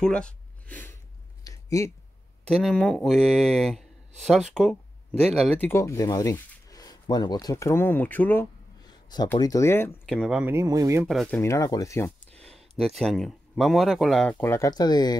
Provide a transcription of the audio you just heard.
Chulas. Y tenemos Salsco del Atlético de Madrid. Bueno, pues tres cromos muy chulos. Saporito 10, que me van a venir muy bien para terminar la colección de este año. Vamos ahora con la carta de.